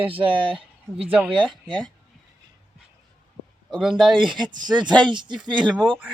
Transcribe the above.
Że widzowie, nie? Oglądali trzy części filmu.